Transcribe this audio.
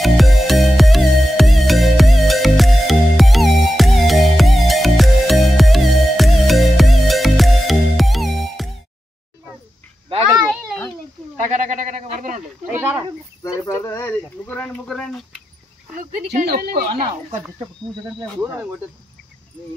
ముగ్గురు రండి, ముగ్గురు రండి. చిన్న ఒక్క అన్న, ఒక్క జస్ట్ ఒక 2 సెకండ్స్.